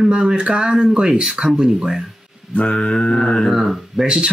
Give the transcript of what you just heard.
망을 까는 거에 익숙한 분인 거야. 메쉬.